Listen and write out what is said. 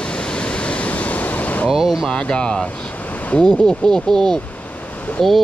Oh my gosh. Oh.